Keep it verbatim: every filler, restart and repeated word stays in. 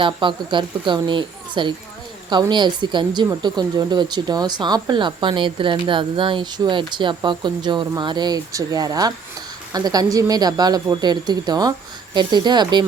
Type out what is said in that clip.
அப்பாவுக்கு கருப்பு கவுனி, சரி கவுனி அரிசி கஞ்சி மட்டும் கொஞ்சோண்டு வச்சுட்டோம். சாப்பிடல அப்பா நேற்றுலேருந்து, அதுதான் இஷ்யூ ஆகிடுச்சு. அப்பா கொஞ்சம் ஒரு மாதிரி ஆயிடுச்சு கேரா. அந்த கஞ்சியுமே டப்பாவில் போட்டு எடுத்துக்கிட்டோம். எடுத்துக்கிட்டு அப்படியே.